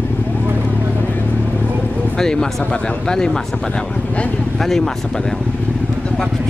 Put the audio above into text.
Olha aí uma sapadela, dá-lhe aí uma sapadela. Dá-lhe aí uma sapadela.